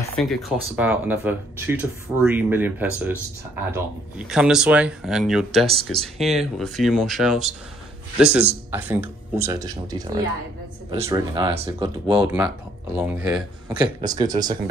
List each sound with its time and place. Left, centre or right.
0.1 s speech: centre
5.7 s speech: centre
6.1 s speech: centre
12.1 s speech: centre